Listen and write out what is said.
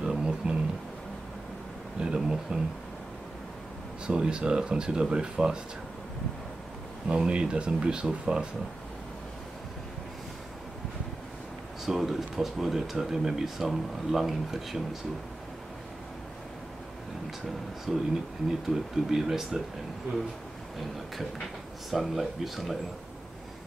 The movement, the movement. So it's considered very fast. Normally it doesn't breathe so fast. So it's possible that there may be some lung infection also. And so you need to be rested and kept sunlight, give sunlight.